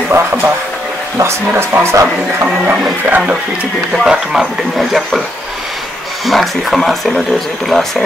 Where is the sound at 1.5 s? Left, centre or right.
Right.